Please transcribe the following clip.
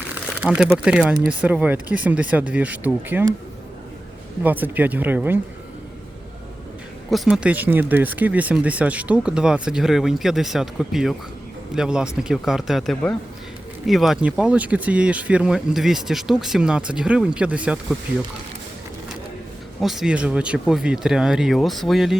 Антибактеріальні серветки 72 штуки, 25 гривень. Косметичні диски 80 штук, 20 гривень 50 копійок для власників карти АТБ. І ватні палички цієї ж фірми 200 штук, 17 гривень 50 копійок. Освіжувачі повітря Ріо своя.